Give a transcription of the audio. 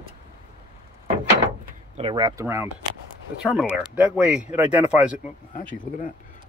that I wrapped around the terminal there. That way it identifies it. Actually, look at that.